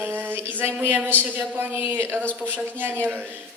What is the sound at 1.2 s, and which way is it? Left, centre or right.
Speech, right.